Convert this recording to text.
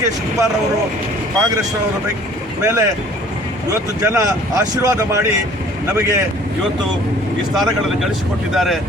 ಶಿವಕುಮಾರ್ ಅವರು ಕಾಂಗ್ರೆಸ್ನವರ ಮೇಲೆ ಇವತ್ತು ಜನ ಆಶೀರ್ವಾದ ಮಾಡಿ ನಮಗೆ ಇವತ್ತು ಈ ಸ್ಥಾನಗಳನ್ನು ಗಳಿಸಿಕೊಟ್ಟಿದ್ದಾರೆ.